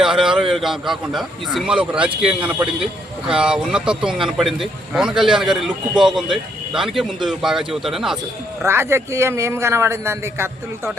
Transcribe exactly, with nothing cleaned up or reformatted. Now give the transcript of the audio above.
హరిహర వీర కా- కాకుండా ఈ సినిమాలో ఒక రాజకీయం కనపడింది, ఒక ఉన్నతత్వం కనపడింది. పవన్ కళ్యాణ్ గారి లుక్ బాగుంది, దానికే ముందు బాగా చెబుతాడని ఆశిస్తున్నాను. రాజకీయం ఏం కనబడిందండి? కత్తులతో.